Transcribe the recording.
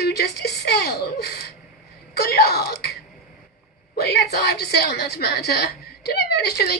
Just yourself. Good luck. Well, that's all I have to say on that matter. Did I manage to make